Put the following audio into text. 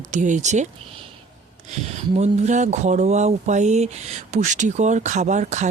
হয়েছে। বন্ধুরা, ঘরোয়া উপায়ে পুষ্টিকর খাবার।